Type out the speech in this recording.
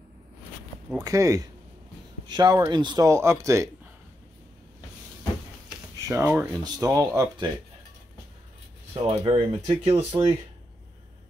Okay, shower install update. Shower install update. So I very meticulously